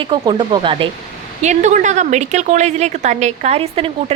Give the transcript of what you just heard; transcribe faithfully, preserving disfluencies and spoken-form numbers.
കൊണ്ടുപോകാതെ എന്തുകൊണ്ടാകാം medical കോളേജിലേക്ക് തന്നെ കാര്യസ്ഥനും കൂട്ടരും?